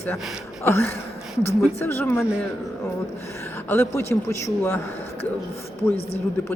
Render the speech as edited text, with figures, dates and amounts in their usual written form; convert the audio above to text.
Але думаю, це вже в мене. От. Але потім почула, в поїзді люди.